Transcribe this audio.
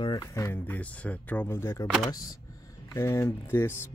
And this Trommel-Decker bus, and this